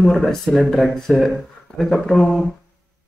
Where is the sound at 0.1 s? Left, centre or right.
Centre.